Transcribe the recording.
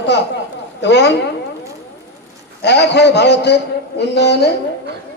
এবং এক হয়ে ভারতের উন্নয়নে।